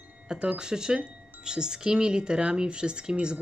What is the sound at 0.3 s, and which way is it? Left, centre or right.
Speech, centre.